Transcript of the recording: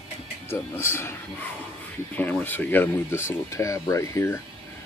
Done this a few cameras, so you got to move this little tab right here.